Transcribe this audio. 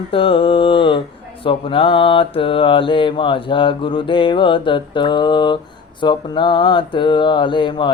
स्वप्नात आले माझ्या गुरुदेव दत्त, स्वप्नात आले.